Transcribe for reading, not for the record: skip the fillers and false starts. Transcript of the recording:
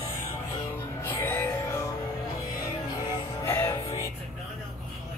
We'll get away with every.